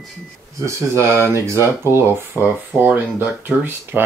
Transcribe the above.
This is an example of four inductors.